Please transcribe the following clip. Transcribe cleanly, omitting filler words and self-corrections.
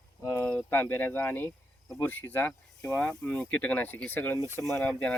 तांबेऱ्याचा आणि बुरशीचा किंवा कीटकनाशक हे सगळं मिक्स मला देणार.